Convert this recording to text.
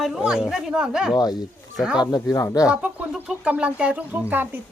รออีกนะพี่น้องเด้อ รออีกสักกันนะพี่น้องเด้อ ขอบพระคุณทุก ๆกำลังใจทุก ๆ การติด